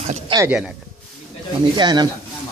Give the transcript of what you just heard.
Hát egyenek. Amíg el nem.